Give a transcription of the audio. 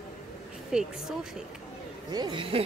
Fake, so fake.